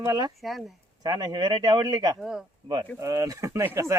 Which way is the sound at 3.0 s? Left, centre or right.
Right.